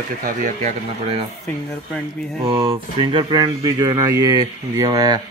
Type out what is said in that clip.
के साथ या क्या करना पड़ेगा। फिंगरप्रिंट भी है और फिंगरप्रिंट भी जो है ना ये दिया हुआ है।